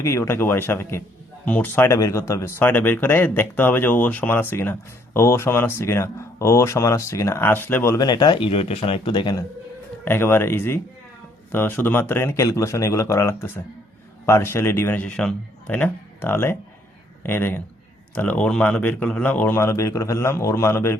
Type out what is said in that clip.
ওটাকে ওয়াই সাপেক্ষে। মোট ছয়টা বের করতে হবে। ছয়টা বের করে দেখতে হবে যে ও সমান আসছে কিনা, ও সমান আসছে কিনা, ও সমান আসছে কিনা। আসলে বলবেন এটা ইরোটেশন। একটু দেখে নেন, একেবারে ইজি। তো শুধুমাত্র এখানে ক্যালকুলেশন এগুলো করা লাগতেছে, পার্শিয়ালি ডিফারেন্সিয়েশন, তাই না? তাহলে এই দেখেন, তাহলে ওর মানও বের করে ফেললাম, ওর মানও বের করে ফেললাম, ওর মানও বের।